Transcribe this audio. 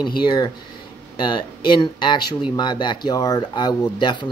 Here in actually my backyard, I will definitely.